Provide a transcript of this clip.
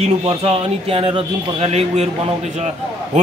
दिनुपर्छ। अनि त्यहाँनिर जुन प्रकारले उयोहरू बनाउँदैछ।